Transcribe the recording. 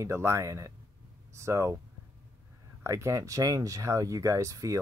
To lie in it. So I can't change how you guys feel.